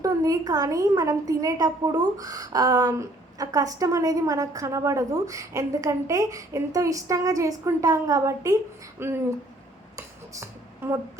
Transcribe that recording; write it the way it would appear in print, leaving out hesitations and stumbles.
ఉంటుంది. కానీ మనం తినేటప్పుడు ఆ కష్టం అనేది మనకు కనబడదు. ఎందుకంటే ఎంతో ఇష్టంగా చేసుకుంటాం కాబట్టి మొత్తం.